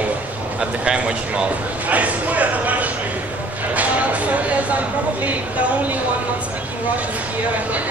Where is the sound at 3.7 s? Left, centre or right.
Right.